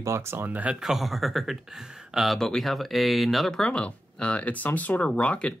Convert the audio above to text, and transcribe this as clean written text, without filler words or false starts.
Bucks on that card. But we have another promo. It's some sort of rocket.